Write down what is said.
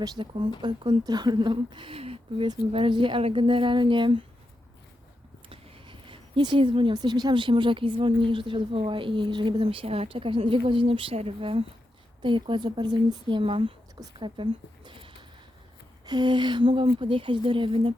Jeszcze taką kontrolną, powiedzmy bardziej, ale generalnie nic się nie zwolniło. W sensie myślałam, że się może jakieś zwolni, że coś odwoła i że nie będę musiała czekać na 2 godziny przerwy. Tutaj akurat za bardzo nic nie ma, tylko sklepy. Mogłam podjechać do Rewy na